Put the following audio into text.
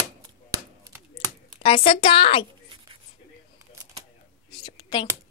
I said die! Stupid thing.